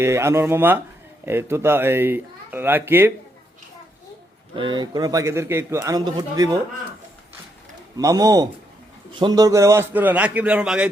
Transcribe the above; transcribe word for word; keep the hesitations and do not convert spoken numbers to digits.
আনোয়ার মামা, এই তোতা, এই রাকিব, কোনো পাখিদেরকে একটু আনন্দ ফুর্তি দিব। মামু সুন্দর করে ওয়াজ করে রাকিব বাগাই।